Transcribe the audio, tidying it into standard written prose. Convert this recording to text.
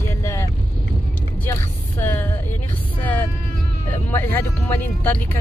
ديال خص، يعني خص هذوك مالين الدار اللي.